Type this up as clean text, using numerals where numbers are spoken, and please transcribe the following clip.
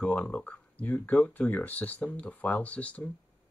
Go and look. You go to your system, the file system.